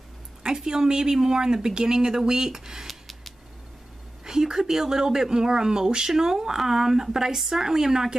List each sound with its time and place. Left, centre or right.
0.4 s a woman's voice: right
2.9 s scissors: centre
4.2 s speech: right
7.3 s speech: centre
7.6 s speech: centre